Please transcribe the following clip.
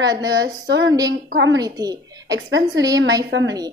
The surrounding community, especially my family.